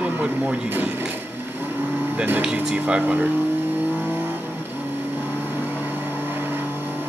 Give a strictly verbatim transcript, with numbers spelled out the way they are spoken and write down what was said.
Little bit more unique than the G T five hundred.